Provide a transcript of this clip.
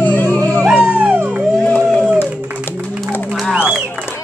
Wow.